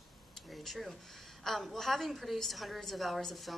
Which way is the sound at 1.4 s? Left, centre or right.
Centre.